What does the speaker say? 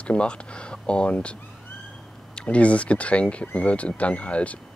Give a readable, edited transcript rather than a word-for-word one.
Gemacht und dieses Getränk wird dann halt